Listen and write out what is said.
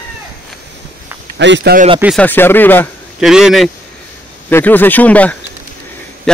Ahí está de la pista hacia arriba, que viene del cruce Chumba.